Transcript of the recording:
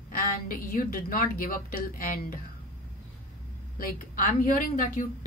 And you did not give up till end. Like, I'm hearing that you